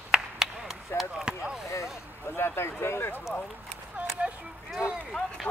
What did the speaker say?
Was that 13?